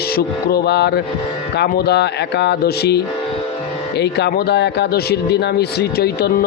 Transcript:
শুক্রবার কামদা একাদশী। এই কামদা একাদশীর দিন আমি শ্রী চৈতন্য